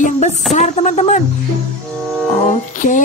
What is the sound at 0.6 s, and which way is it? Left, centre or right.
Speech, left.